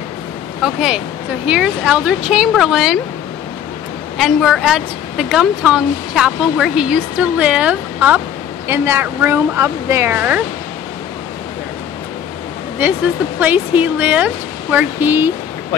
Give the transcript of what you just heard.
Okay, so here's Elder Chamberlain, and we're at the Gumtang Chapel where he used to live, up in that room up there. This is the place he lived where he